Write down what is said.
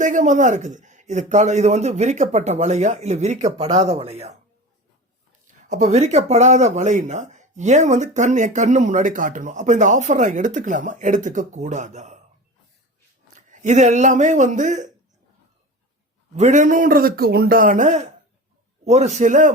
சந்தேகமாக தான் இருக்குது. இது வந்து விரிக்கப்பட்ட வலையா இல்லை விரிக்கப்படாத வலையா? அப்போ விரிக்கப்படாத வலைன்னா ஏன் வந்து என் கண்ணு முன்னாடி காட்டணும்? அப்போ இந்த ஆஃபர் நான் எடுத்துக்கலாமா, எடுத்துக்க கூடாதா? இது எல்லாமே வந்து விடணுன்றதுக்கு உண்டான ஒரு சில.